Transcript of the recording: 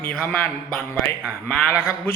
มีผ้าม่านบังไว้มาแล้วครับคุณผู้